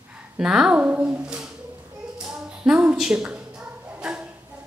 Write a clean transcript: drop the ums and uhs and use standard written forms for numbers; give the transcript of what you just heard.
Naum. Naumçik.